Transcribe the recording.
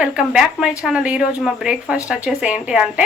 Welcome back my channel. ఈరోజు మా breakfast వచ్చేసి ఏంటి అంటే